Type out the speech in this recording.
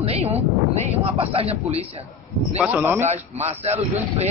Nenhuma passagem na polícia. Qual é o seu nome? Passagem. Marcelo Júnior Ferreira.